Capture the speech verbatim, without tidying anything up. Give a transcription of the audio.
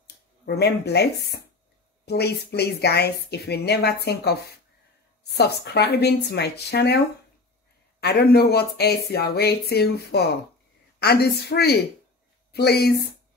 Remain blessed. Please, please, guys, if you never think of subscribing to my channel, I don't know what else you are waiting for. And it's free. Please.